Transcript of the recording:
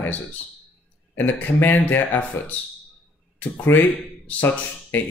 And commend their efforts to create such an